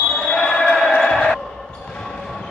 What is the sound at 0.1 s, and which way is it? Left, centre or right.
Basketball bounce, centre.